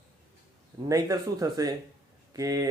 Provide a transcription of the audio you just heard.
નહીતર શું થશે કે